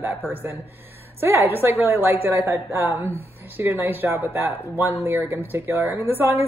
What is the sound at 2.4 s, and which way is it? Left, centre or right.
Speech, right.